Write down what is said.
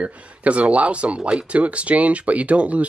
Because it allows some light to exchange, but you don't lose